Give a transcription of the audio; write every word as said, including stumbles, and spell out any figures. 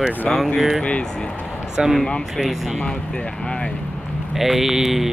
Longer. Crazy. Some My mom's crazy. Come out there high. Hey.